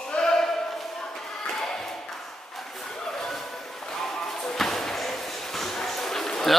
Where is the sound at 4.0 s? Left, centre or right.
Centre.